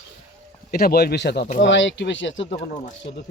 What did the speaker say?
এটা বয়স বেশি আছে আতর ও ভাই, একটু বেশি আছে, 14-15 মাস। 14।